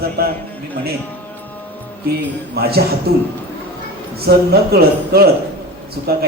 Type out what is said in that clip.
जाता मी म्हणेन की माझ्या हातून जर न कळत कळत चुका.